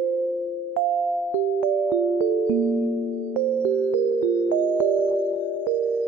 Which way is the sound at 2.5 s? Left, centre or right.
Right.